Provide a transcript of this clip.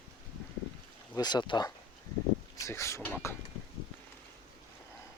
Висота цих сумок.